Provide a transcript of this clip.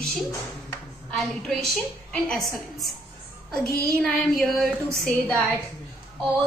Alliteration and assonance. Again, I am here to say that all